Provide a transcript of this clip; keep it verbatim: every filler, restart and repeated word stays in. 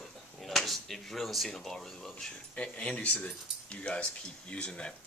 You know, just he's really seeing the ball really well this year. A- Andy said that you guys keep using that.